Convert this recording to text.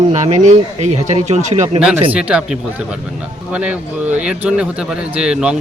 না মেনেই এই হ্যাচারি চলছিল আপনি বলছেন? না না, সেটা আপনি বলতে পারবেন না। মানে এর জন্য হতে পারে যে নোংরা।